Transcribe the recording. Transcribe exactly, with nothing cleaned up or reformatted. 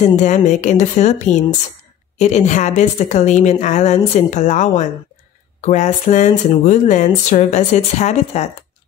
Endemic in the Philippines. It inhabits the Calamian Islands in Palawan. Grasslands and woodlands serve as its habitat.